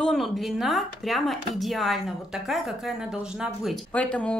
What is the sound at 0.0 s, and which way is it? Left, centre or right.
Speech, centre.